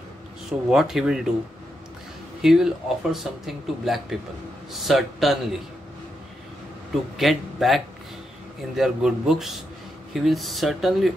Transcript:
So what he will do? He will offer something to black people, certainly. To get back in their good books, he will certainly